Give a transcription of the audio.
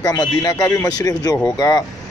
Medina का भी मशरिक़ जो होगा